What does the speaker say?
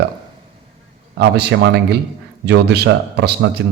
ആവശ്യമാണെങ്കിൽ ജ്യോതിഷ പ്രശ്നചിന്ത.